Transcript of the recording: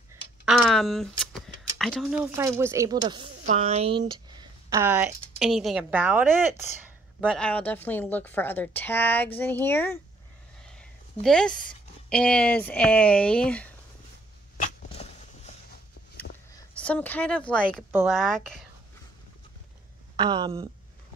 I don't know if I was able to find anything about it, but I'll definitely look for other tags in here. This is a some kind of like black